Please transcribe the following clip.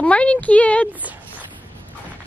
Morning, kids!